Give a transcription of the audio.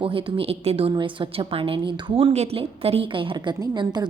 पोहे तुम्ही 1 ते 2 वेळेस स्वच्छ पाण्याने धुवून घेतले तरीही काही हरकत नाही. नंतर.